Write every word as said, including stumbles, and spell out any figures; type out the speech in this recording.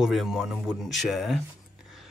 One and wouldn't share.